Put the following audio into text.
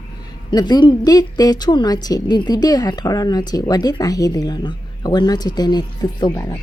နသုဒ့ၣ်တဲဆိၣ်နီၢ်ဆံး ဒ်သုဒ့ၣ်ဟးထီၣ်လီၤနီၢ်ဆံး ဝဲဒ့ၣ်သးဟ့သုလီၤနီၤ. အဝဲနီၢ်ဆံးတဲန့ၣ် သုသိဘၣ်လီၤ.